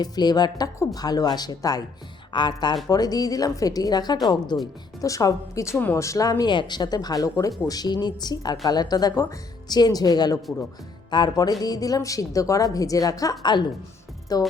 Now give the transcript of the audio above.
ফ্লেভারটা খুব ভালো আসে তাই। আর তারপরে দিয়ে দিলাম ফেটিয়ে রাখা টক দই। তো সব কিছু মশলা আমি একসাথে ভালো করে কষিয়ে নিচ্ছি, আর কালারটা দেখো চেঞ্জ হয়ে গেল পুরো। তারপরে দিয়ে দিলাম সিদ্ধ করা ভেজে রাখা আলু। তো।